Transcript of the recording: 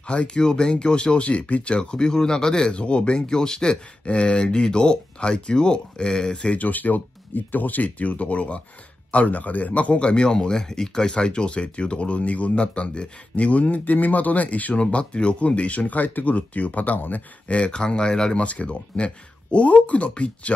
配球を勉強してほしい。ピッチャーが首振る中でそこを勉強して、リードを、配球を、成長していってほしいっていうところがある中で、まあ、今回美馬もね、一回再調整っていうところで2軍になったんで、2軍に行って美馬とね、一緒のバッテリーを組んで一緒に帰ってくるっていうパターンはね、考えられますけど、ね、多くのピッチャー